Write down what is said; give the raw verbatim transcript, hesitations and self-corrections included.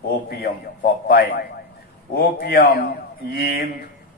Opium poppy. Opium yield.